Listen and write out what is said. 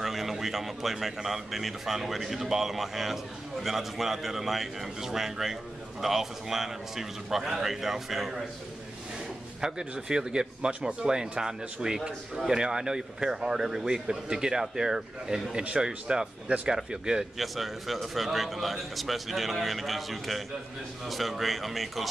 Early in the week, I'm a playmaker, and they need to find a way to get the ball in my hands. And then I just went out there tonight and just ran great. The offensive line and receivers were blocking great downfield. How good does it feel to get much more playing time this week? You know, I know you prepare hard every week, but to get out there and show your stuff, that's got to feel good. Yes, sir. It felt great tonight, especially getting a win against UK. It felt great. I mean, Coach